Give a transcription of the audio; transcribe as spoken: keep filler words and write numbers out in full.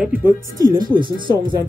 People stealing person songs and.